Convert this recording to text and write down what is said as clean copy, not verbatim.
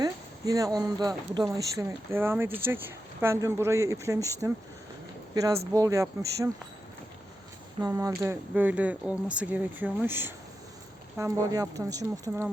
Yine onun da budama işlemi devam edecek. Ben dün burayı iplemiştim. Biraz bol yapmışım. Normalde böyle olması gerekiyormuş. Ben bol yaptığım için muhtemelen.